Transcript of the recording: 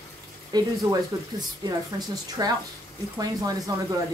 It is always good because, you know, for instance, trout in Queensland is not a good idea.